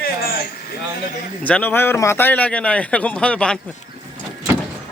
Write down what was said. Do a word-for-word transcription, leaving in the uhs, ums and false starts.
যেন ভাই ওর মাথায় লাগে না, এরকম ভাবে বানবে।